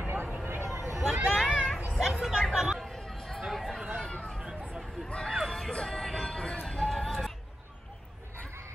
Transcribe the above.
وردة لابسه بنطلون.